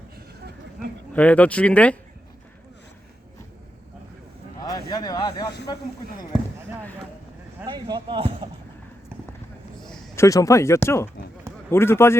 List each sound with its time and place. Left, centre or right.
1.1 s speech: centre
4.6 s speech: centre
7.6 s speech: centre
9.8 s a sound: centre
10.2 s speech: centre